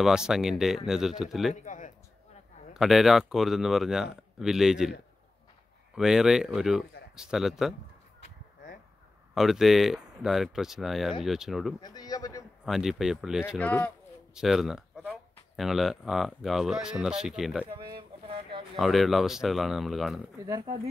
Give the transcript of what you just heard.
സംഘിന്റെ നേതൃത്വത്തിൽ കടേര കോർദ് എന്ന് പറഞ്ഞ വില്ലേജിൽ വേറെ ഒരു സ്ഥലത്ത് അവിടുത്തെ ഡയറക്ടർ അച്ഛനായ ബിജു അച്ഛനോടും ആൻറ്റി പയ്യപ്പള്ളി അച്ഛനോടും ചേർന്ന് ഞങ്ങൾ ആ ഗാവ് സന്ദർശിക്കുകയുണ്ടായി. അവിടെയുള്ള അവസ്ഥകളാണ് നമ്മൾ കാണുന്നത്.